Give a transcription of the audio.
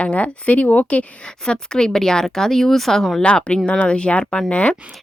சரி okay, subscriber யாருக்காவது use ஆகும்ல அப்படின்னு தான் நான் அதை ஷேர் பண்ணேன்.